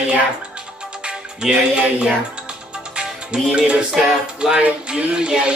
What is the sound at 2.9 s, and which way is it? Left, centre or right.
Music, centre.